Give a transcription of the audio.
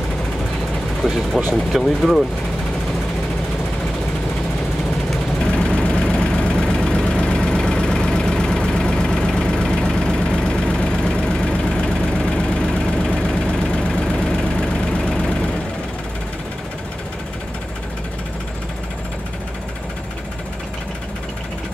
Because it's worse than Tilly drone.